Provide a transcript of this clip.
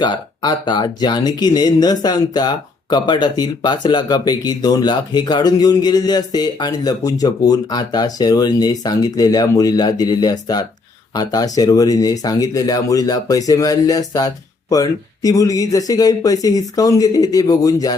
आता जानकीने न सांगता कपाटातील 5 लाखापैकी 2 लाख हे काढून घेऊन गेलेले असते आणि लपून छपून आता शर्वरीने सांगितलेल्या मुलीला दिलेले असतात. आता शर्वरीने सांगितलेल्या मुलीला पैसे मिळालेले असतात, पण ती मुलगी जसे काही पैसे हिसकावून घेते ते बघून.